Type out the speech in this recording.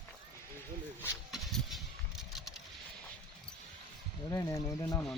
ওটা নেন, ওটা নামান।